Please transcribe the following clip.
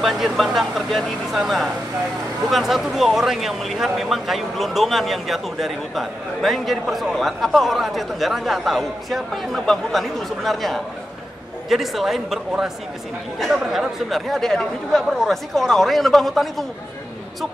Banjir bandang terjadi di sana. Bukan satu dua orang yang melihat memang kayu gelondongan yang jatuh dari hutan. Nah, yang jadi persoalan, apa orang Aceh Tenggara nggak tahu siapa yang nebang hutan itu sebenarnya? Jadi selain berorasi ke sini, kita berharap sebenarnya adik-adik ini juga berorasi ke orang-orang yang nebang hutan itu.